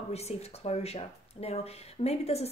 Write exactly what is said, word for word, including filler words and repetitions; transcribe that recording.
Received closure. Now, maybe there's a